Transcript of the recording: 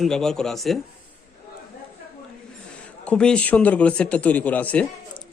ব্যবহার করা আছে। খুবই সুন্দর করে সেটটা তৈরি করা আছে।